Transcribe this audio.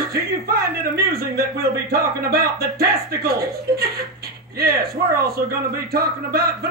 Do you find it amusing that we'll be talking about the testicles? Yes, we're also going to be talking about